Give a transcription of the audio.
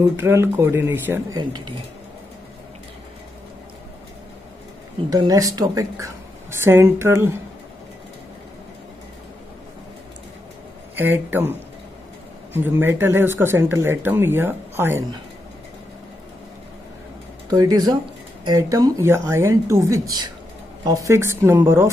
Neutral coordination entity. The next topic, central atom. जो metal है उसका central atom या ion. तो it is a atom या ion to which a fixed number of